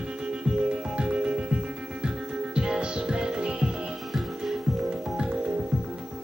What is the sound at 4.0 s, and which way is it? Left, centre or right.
Music, centre.